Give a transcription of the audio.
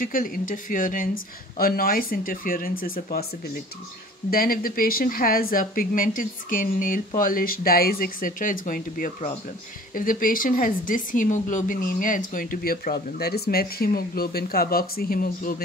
Interference or noise interference is a possibility. Then if the patient has a pigmented skin, nail polish, dyes, etc., it's going to be a problem. If the patient has dyshemoglobinemia, it's going to be a problem. That is methemoglobin, carboxyhemoglobin,